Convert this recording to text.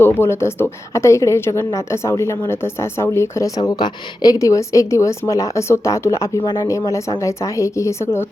तो बोलत असतो. आता इकडे जगन्नाथ सावलीला म्हणत असतात, सावली, खरं सांगू का, एक दिवस मला स्वतः तुला अभिमानाने मला सांगायचं आहे की हे सगळं.